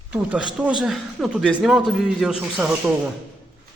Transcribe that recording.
Тут аж теж. Ну, тут я знімав тобі відео, що все готово.